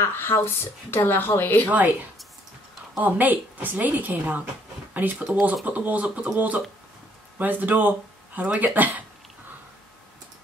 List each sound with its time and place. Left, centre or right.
0.0 s a woman's voice: left
3.0 s a woman's voice: right